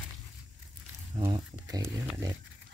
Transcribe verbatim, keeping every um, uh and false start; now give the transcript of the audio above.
Đó, cây rất là đẹp.